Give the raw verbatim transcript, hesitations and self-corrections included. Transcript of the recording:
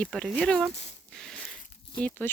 Перевірила і точно.